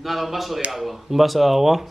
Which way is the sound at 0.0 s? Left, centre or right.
Centre.